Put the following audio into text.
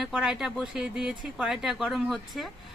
কড়াইটা বসিয়ে দিয়েছি, কড়াইটা গরম হচ্ছে।